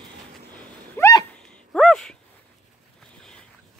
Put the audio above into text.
Ruff.